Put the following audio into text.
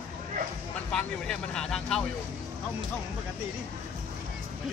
มันฟังอยู่เนี่ยมันหาทางเข้าอยู่ เข้ามึงเข้ามึงปกติดิ